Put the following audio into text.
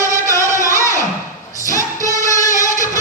ಕಾರಣ ಸತ್ತು.